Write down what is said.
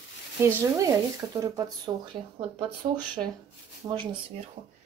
Есть живые, а есть, которые подсохли. Вот подсохшие можно сверху.